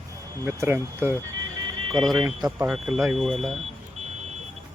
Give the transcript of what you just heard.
ಮಿತ್ರ ಅಂತ ಕರೆದ್ರೆ ಏನು ತಪ್ಪಾಗಕ್ಕಿಲ್ಲ ಇವು ಎಲ್ಲ.